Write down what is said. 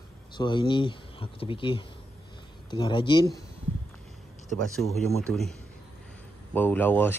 So hari ni aku terfikir tengah rajin, kita basuh je motor ni. Baru lawa.